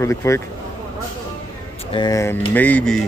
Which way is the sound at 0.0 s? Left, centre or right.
Centre.